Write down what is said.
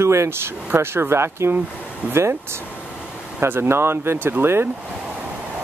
2-inch pressure vacuum vent, has a non-vented lid.